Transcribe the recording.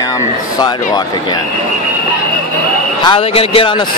Sidewalk again. How are they going to get on the